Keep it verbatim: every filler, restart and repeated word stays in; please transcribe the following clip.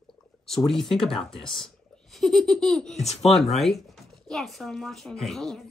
So what do you think about this? It's fun, right? Yeah, so I'm washing my Hey, hands.